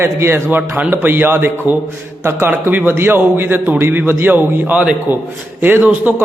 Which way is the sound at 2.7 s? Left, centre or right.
Right.